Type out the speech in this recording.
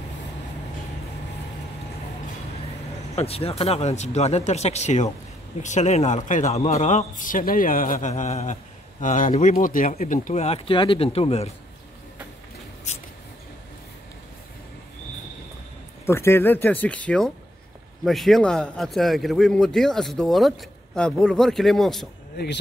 Aql-aɣ nteddu ɣer l'intersection i yessalayen ɣer Lqayed Ɛmara, tessalay ɣer Louis Maudet, actuel Ibn Tumert. Donc, c'est l'intersection, mačči deg Louis Maudet, ad tdewreḍ à boulevard Clémenceau.